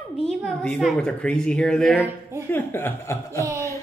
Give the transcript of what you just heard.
Viva. Viva with her crazy hair there. Yeah. Yay.